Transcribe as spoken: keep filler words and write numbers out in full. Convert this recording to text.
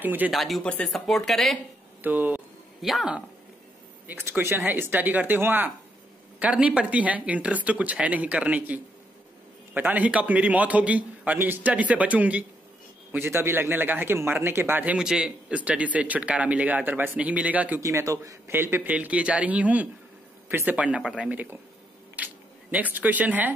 कि मुझे दादी ऊपर से सपोर्ट करे। तो या नेक्स्ट क्वेश्चन है, स्टडी करते हो आप? करनी पड़ती है, इंटरेस्ट तो कुछ है नहीं करने की। पता नहीं कब मेरी मौत होगी और मैं स्टडी से बचूंगी। मुझे तो अभी लगने लगा है कि मरने के बाद ही मुझे स्टडी से छुटकारा मिलेगा, अदरवाइज नहीं मिलेगा, क्योंकि मैं तो फेल पे फेल किए जा रही हूँ, फिर से पढ़ना पड़ रहा है मेरे को। नेक्स्ट क्वेश्चन है।